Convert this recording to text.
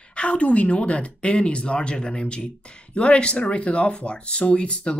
How do we know that N is larger than mg? You are accelerated upward, so it's the